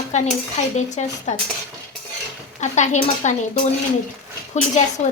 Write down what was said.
मखाणे फायद्याचे असतात. आता हे मखाणे 2 मिनिट फुल गॅसवर.